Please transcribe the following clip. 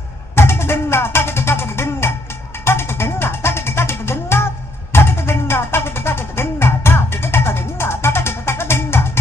Takita dinna takita takita dinna takita dinna takita takita dinna takita dinna takita takita dinna takita taka dinna.